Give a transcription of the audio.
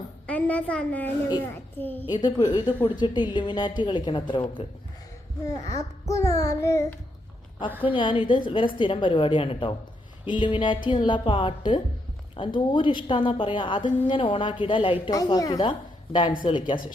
ഇത് കുടിച്ചിട്ട് ഇല്ലുമിനാറ്റി കളിക്കണം അത്ര ഓക്ക്. അക്കു ഞാൻ ഇത് ഇവരെ സ്ഥിരം പരിപാടിയാണ് കേട്ടോ. ഇല്ലുമിനാറ്റി എന്നുള്ള പാട്ട് എന്തോരം ഇഷ്ടമാന്നാ പറയാ. അതിങ്ങനെ ഓണാക്കിയിടുക, ലൈറ്റ് ഓഫ് ആക്കിയിടുക, ഡാൻസ് കളിക്കുക.